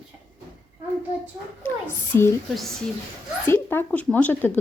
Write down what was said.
Сіль. То сіль. Сіль також можете.